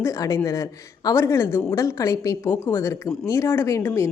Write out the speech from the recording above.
அடைந்தனர். அவர்களது உடல் களைப்பை போக்குவதற்கு நீராட வேண்டும்.